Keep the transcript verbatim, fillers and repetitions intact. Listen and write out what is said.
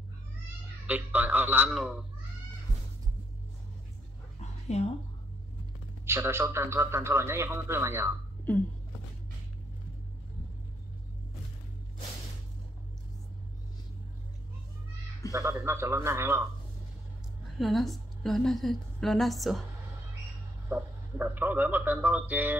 Bị tội ao lán luôn. Hiểu. Sau đó sau tan thôi tan thôi là nhớ không tư mà giờ. Ừ. Rồi có thể nó sẽ lên này rồi. Nó nó nó nó nó sủa. Đặt thó gửi một tên tao chế.